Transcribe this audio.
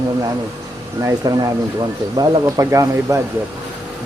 Namin. Inayos lang namin konti. Bala ko pag may budget.